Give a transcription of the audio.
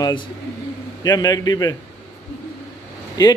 या मैकडी पे। एक।